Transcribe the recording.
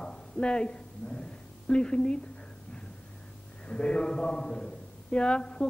Nee, liever niet. Maar ben je wel eens bang geweest? Ja, vroeger.